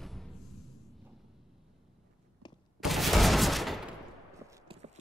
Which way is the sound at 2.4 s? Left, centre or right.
Centre.